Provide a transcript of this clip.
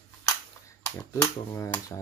Gạt cước con.